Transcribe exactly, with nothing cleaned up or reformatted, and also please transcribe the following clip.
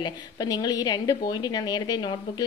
അപ്പം നിങ്ങൾ ഈ രണ്ട് പോയിന്റ് ഞാൻ നേരത്തെ നോട്ട്ബുക്കിൽ.